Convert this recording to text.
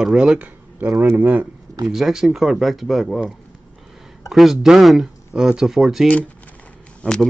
Relic. Got to random that. The exact same card back to back. Wow. Kris Dunn to 14. I believe.